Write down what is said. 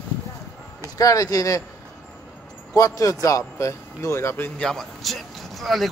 Il cane tiene quattro zampe, noi la prendiamo tra le